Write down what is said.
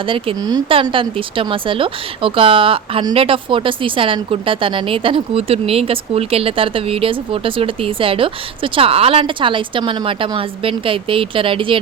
ఫాదర్కి ఎంత అంటే అంత ఇష్టం అసలు. ఒక 100 ఆఫ్ ఫొటోస్ తీశాడు అనుకుంటా తనని, తన కూతుర్ని. ఇంకా స్కూల్కి వెళ్ళిన తర్వాత వీడియోస్, ఫొటోస్ కూడా తీశాడు. సో చాలా అంటే చాలా ఇష్టం అనమాట మా హస్బెండ్కి అయితే ఇట్లా రెడీ చేయడం.